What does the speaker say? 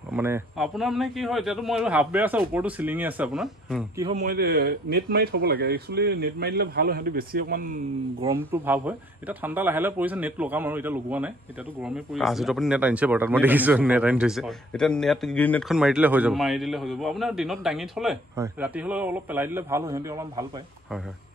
মানে আপোনাৰ মানে কি হয়, এতিয়াতো মই হাফ বেৰ আছে, ওপৰতো চিলিঙি আছে আপোনাৰ। কি হয়, মই নেট মাৰি থ'ব লাগে। একচুৱেলি নেট মাৰি দিলে ভাল হয়, সিহঁতি বেছি অকণমান গৰমটো ভাৱ হয়। এতিয়া ঠাণ্ডা লাহে লাহে পৰিছে, নেট লগাম আৰু, এতিয়া লগোৱা নাই, এতিয়াতো গৰমেই পৰি আছে। যিটো আপুনি নেট আনিছে বাৰু, তাত মই দেখিছোঁ নেট আনি থৈছে। এতিয়া নেট গ্ৰীণ নেটখন মাৰি দিলে হৈ যাব। মাৰি দিলে হৈ যাব। আপোনাৰ দিনত দাঙি থ'লে, ৰাতি হ'লে অলপ পেলাই দিলে ভাল হয়, সিহঁতি অকণমান ভাল পায়। হয় হয়।